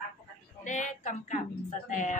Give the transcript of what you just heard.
เลขกำกับแสต